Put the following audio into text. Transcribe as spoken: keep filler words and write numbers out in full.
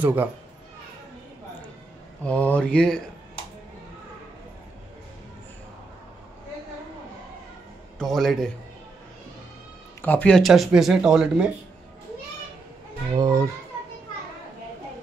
होगा। और ये टॉयलेट है, काफ़ी अच्छा स्पेस है टॉयलेट में। और।